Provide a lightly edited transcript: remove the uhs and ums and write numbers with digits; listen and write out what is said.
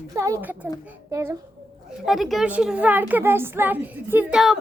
Like atın derim. Hadi görüşürüz arkadaşlar. Siz de.